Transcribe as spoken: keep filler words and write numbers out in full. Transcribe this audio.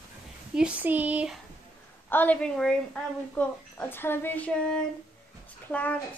You see our living room, and we've got a television, plants.